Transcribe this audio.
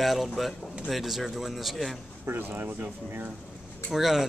Battled, but they deserve to win this game. Where does Iowa go from here? We're gonna